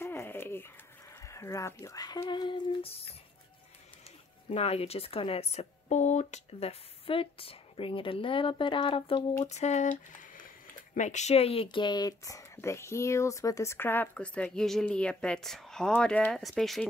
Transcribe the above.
Okay, rub your hands. Now you're just gonna support the foot, bring it a little bit out of the water. Make sure you get the heels with the scrub because they're usually a bit harder, especially.